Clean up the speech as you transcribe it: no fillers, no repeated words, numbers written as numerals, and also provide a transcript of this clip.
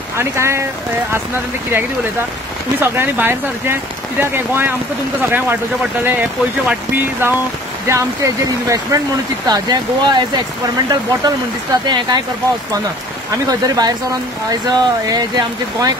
आनी कांय आसना तेंचे कित्याक कितें उलयता. तुमी सगळ्यांनी भायर सरचें, कित्याक हें गोंय आमकां तुमकां सगळ्यांक वांटोवचें पडटलें. हे पयशे वांटपी जावं जे आमचे जे इन्वेस्टमेंट म्हणून चिंत्ता, जे Goa as a experimental bottle म्हणून दिसता, तें हें कांय करपाक वचपाना. आमी खंय तरी भायर सरोन एज अ हे जे आमचे गोंय.